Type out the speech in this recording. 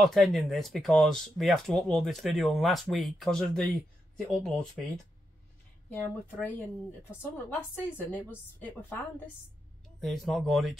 Ending this because we have to upload this video, and last week because of the upload speed. Yeah, and we're free, and for some last season it was fine. This it's not good. It